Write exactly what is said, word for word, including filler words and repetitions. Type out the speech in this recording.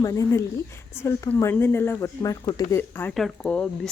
ಮನೆಯಲ್ಲಿ ಸ್ವಲ್ಪ ಮಣ್ಣನ್ನೆಲ್ಲ ಒಟ್ಟು ಮಾಡಿಕೊಟ್ಟಿದ್ದೆ, ಆಟಾಡ್ಕೋ.